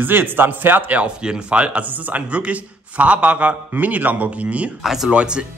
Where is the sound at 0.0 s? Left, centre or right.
Right.